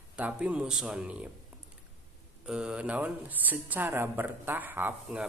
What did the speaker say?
Tapi musonif naon secara bertahap.